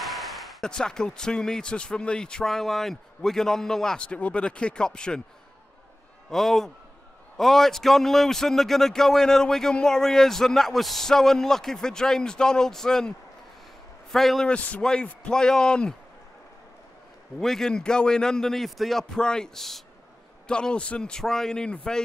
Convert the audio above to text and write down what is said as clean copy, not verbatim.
The tackle 2 metres from the try line. Wigan on the last. It will be the kick option. Oh, it's gone loose and they're going to go in at the Wigan Warriors, and that was so unlucky for James Donaldson. Failure wave play on. Wigan going underneath the uprights. Donaldson trying in vain.